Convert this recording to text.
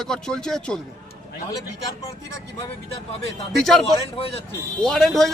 Boycott চলছে, চলবে। তাহলে বিচার প্রার্থীরা কিভাবে বিচার পাবে? ওয়ারেন্ট হয়ে যাচ্ছে। ওয়ারেন্ট হয়ে।